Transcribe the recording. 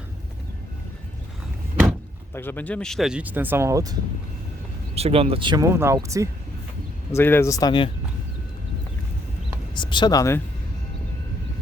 Także będziemy śledzić ten samochód, przyglądać się mu na aukcji, za ile zostanie sprzedany.